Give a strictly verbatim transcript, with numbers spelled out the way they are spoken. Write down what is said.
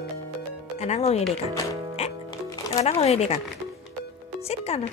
อ่ะนั่งลงดีๆก่อนเอ๊ะเรานั่งลงดีๆก่อน sit ก่อนนะ